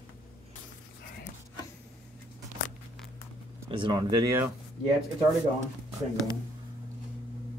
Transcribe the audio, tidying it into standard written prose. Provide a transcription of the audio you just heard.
Is it on video? Yeah, it's already gone. It's been gone.